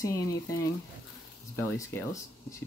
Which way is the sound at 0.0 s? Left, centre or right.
Centre.